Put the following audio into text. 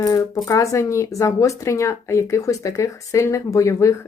Показані загострення якихось таких сильних бойових.